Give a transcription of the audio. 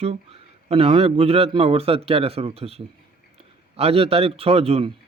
અને હવે ગુજરાતમાં વરસાદ ક્યારે શરૂ થશે? આજે તારીખ 6 જૂન.